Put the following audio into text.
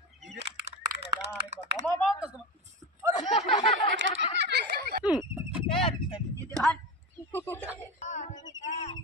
धीरे यार, एक बार।